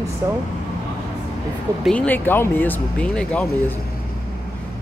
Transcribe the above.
E ficou bem legal mesmo, bem legal mesmo.